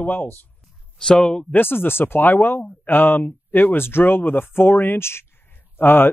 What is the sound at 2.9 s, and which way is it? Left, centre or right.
Speech, left.